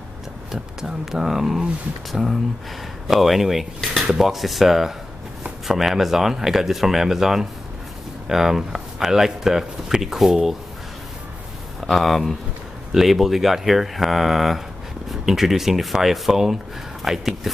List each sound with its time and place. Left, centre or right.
0.5 s speech: centre
11.8 s speech: centre